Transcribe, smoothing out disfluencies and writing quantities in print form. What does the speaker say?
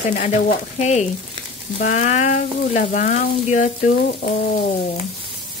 Kena ada wok hei. Barulah bau dia tu. Oh.